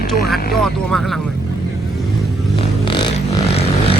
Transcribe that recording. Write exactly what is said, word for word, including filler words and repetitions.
โจหัดย่อตัวมาข้างหลังหน่อย